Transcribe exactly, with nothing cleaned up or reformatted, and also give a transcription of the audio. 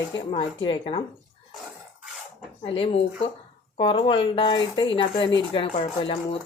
മാറ്റി വെക്കണം. അല്ലെങ്കിൽ മൂപ്പ് കുറവുണ്ടായിട്ട് ഇതിനകത്ത് തന്നെ ഇരിക്കുകയാണെങ്കിൽ കുഴപ്പമില്ല. മൂത്ത്.